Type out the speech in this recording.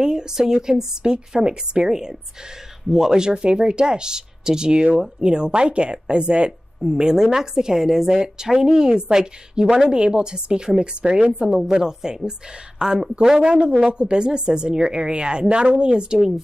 So you can speak from experience. What was your favorite dish? Did you like it? Is it mainly Mexican? Is it Chinese? Like, you want to be able to speak from experience on the little things. Go around to the local businesses in your area. Not only is doing